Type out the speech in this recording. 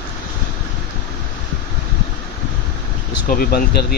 इसको भी बंद कर दिया।